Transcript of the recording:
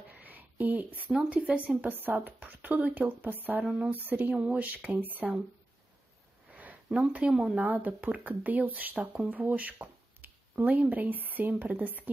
E se não tivessem passado por tudo aquilo que passaram, não seriam hoje quem são. Não temam nada, porque Deus está convosco. Lembrem-se sempre da seguinte.